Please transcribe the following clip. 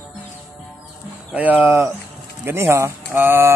Kaya ganiha.